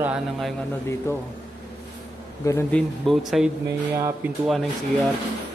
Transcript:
Na nga yung ano dito. Ganun din, both side may pintuan ng CR.